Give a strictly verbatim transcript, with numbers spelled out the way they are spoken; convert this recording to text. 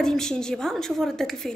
غادي نمشي نجيبها نشوفوا ردة الفعل.